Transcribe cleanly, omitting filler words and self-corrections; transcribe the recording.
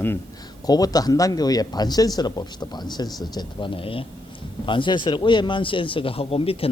그부터 한 단계 위에 반센스를 봅시다. 반센스 제트반에 반센스를 위에만 센스가 하고 밑에는.